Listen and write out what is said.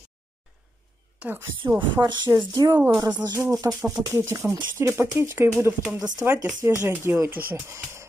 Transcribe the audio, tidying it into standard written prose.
Так, все, фарш я сделала, разложила вот так по пакетикам. 4 пакетика и буду потом доставать и свежее делать уже.